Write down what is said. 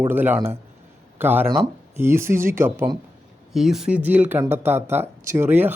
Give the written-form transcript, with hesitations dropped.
കൂടുതലാണ്. കാരണം ECGക്കൊപ്പം ECGയിൽ കണ്ടെത്താത്ത ചെറിയ.